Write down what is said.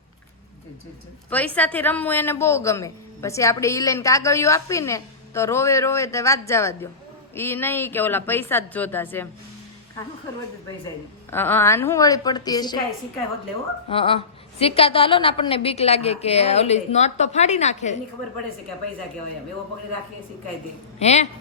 પૈસાથી રમવું એને બહુ ગમે. પછી આપણે ઈ લઈને કાગળિયું આપીને તો રોવે રોવે તે વાત જવા દ્યો. ઈ નહીં કે ઓલા પૈસા જ જોતા છે એમ. ખાનું કરવું જ પૈસા. આનું શું વળી પડતી હશે? શીખાય શીખાય હોત લેવો. હા, સિક્કા તો હાલો ને, આપણને બીક લાગે કે ઓલી નોટ તો ફાડી નાખે. એની ખબર પડે છે કે આ પૈસા કેવાય એમ. એવો પકડી રાખીએ, શીખાઈ દે. હે.